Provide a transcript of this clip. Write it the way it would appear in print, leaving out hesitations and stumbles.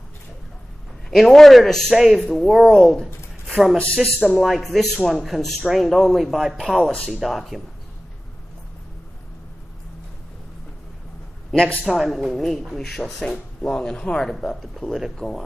In order to save the world from a system like this one constrained only by policy documents. Next time we meet, we shall think long and hard about the political